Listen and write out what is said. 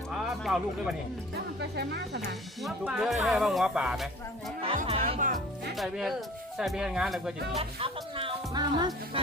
เปล่าลูกด้วยป่ะนี่ ไปใช้มาสนะ ลูกเยอะเลยแค่ว่าหัวป่าไหม ใส่ไปเฮ็ดงานอะไรเพื่อจะกิน มามา